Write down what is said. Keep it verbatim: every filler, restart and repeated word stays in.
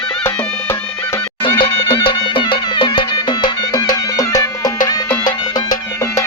(no speech)